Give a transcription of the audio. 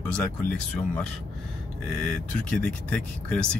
Özel koleksiyon var. Türkiye'deki tek klasik